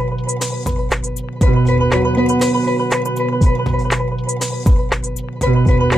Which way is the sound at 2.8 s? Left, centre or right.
Centre.